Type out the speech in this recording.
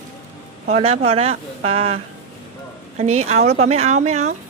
พอแล้วพอแล้วปลา อันนี้เอาหรือเปล่าไม่เอาไม่เอา